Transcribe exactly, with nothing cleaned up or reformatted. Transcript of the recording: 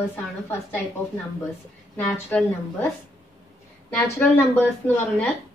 ആണ് first type of numbers, natural numbers. Natural numbers എന്ന് പറഞ്ഞാൽ.